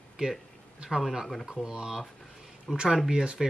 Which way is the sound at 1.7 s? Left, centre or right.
Centre.